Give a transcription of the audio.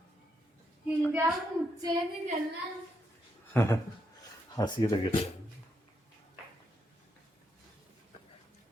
ಹಿಂಗ್ಯಾವ ಮುಚ್ಚೇನಿದೆಲ್ಲ. ಹಸಿರು ಗಿಡ.